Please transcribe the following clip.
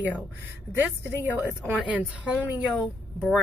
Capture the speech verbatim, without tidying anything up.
This video is on Antonio Brown.